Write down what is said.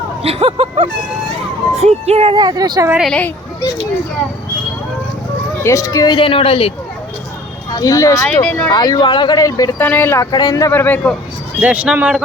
ಸಿಕ್ಕಿರೋದೇ ಅದೃಷ್ಟ ಬರಲೇ. ಎಷ್ಟು ಕ್ಯೂ ಇದೆ ನೋಡಲ್ಲಿ. ಇಲ್ಲಿ ಎಷ್ಟು, ಅಲ್ಲಿ ಒಳಗಡೆ ಇಲ್ಲಿ ಬಿಡ್ತಾನೆ ಇಲ್ಲ, ಆ ಕಡೆಯಿಂದ ಬರಬೇಕು ದರ್ಶನ ಮಾಡ್ಕೊಂಡು.